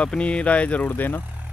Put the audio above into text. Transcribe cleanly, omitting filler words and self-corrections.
अपनी राय ज़रूर देना।